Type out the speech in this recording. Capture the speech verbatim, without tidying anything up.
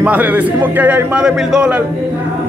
Madre, decimos que ahí hay más de mil dólares.